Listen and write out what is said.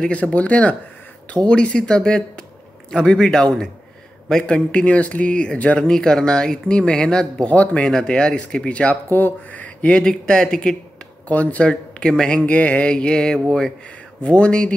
तरीके से बोलते हैं ना, थोड़ी सी तबीयत अभी भी डाउन है भाई। कंटिन्यूसली जर्नी करना, इतनी मेहनत, बहुत मेहनत है यार इसके पीछे। आपको ये दिखता है टिकट कॉन्सर्ट के महंगे है, ये है वो है, वो नहीं।